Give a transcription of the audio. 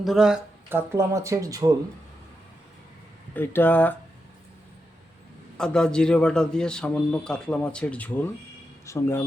বন্ধুরা, কাতলা মাছের ঝোল, এটা আদা জিরে বাটা দিয়ে সামান্য কাতলা মাছের ঝোল, সঙ্গে।